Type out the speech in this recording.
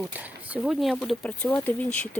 Сьогодні я буду працювати в іншій.